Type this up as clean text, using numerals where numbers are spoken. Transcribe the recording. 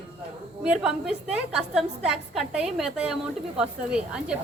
మీరు పంపిస్తే customs tax cut అయ్యి మిగతా అమౌంట్ మీకు వస్తుంది అని చెప్పి.